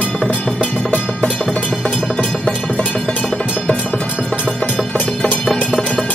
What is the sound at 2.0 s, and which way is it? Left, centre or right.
Music, centre.